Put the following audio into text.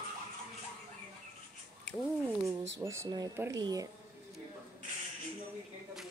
वो स्नाइपर लिए।